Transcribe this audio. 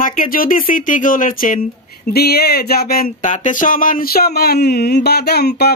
থাকে যদি সিটি গোল্ডের চেন দিয়ে যাবেন, তাতে সমান সমান বাদাম।